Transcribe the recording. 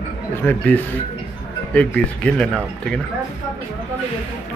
इसमें 20, एक 20 गिन लेना आप, ठीक है ना?